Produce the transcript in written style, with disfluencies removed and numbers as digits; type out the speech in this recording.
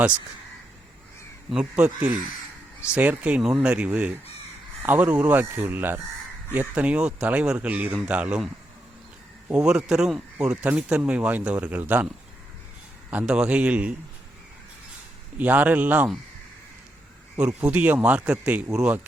Musk நுட்பத்தில் செயற்கை நுண்ணறிவு அவர் உருவாக்கியுள்ளார். எத்தனையோ தலைவர்கள் இருந்தாலும் ஒவ்வொருத்தரும் ஒரு தனித்தன்மை வாய்ந்தவர்கள்தான். அந்த வகையில் யாரெல்லாம் ஒரு புதிய மார்க்கத்தை உருவாக்கி.